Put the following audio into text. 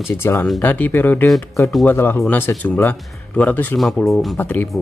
Cicilan Anda di periode kedua telah lunas sejumlah 254.000.